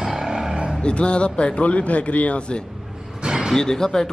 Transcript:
इतना ज़्यादा पेट्रोल भी फेंक रही है यहाँ से, ये देखा पेट्रोल।